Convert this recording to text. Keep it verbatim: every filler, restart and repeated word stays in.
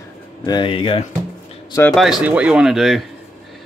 There you go. So basically what you want to do